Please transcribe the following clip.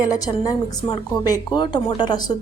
ಎಲ್ಲ ಚೆನ್ನಾಗಿ ಮಿಕ್ಸ್ ಮಾಡ್ಕೋಬೇಕು. ಟೊಮೊಟೊ ರಸದ.